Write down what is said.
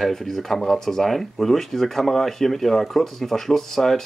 Hell für diese Kamera zu sein, wodurch diese Kamera hier mit ihrer kürzesten Verschlusszeit